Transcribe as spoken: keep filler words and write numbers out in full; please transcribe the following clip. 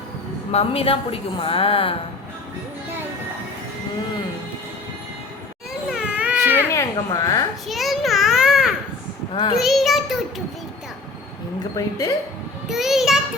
Mummy தான் பிடிக்குமா? ம். சிவனி அங்கம்மா? ஆ, எங்க போயிட்டு?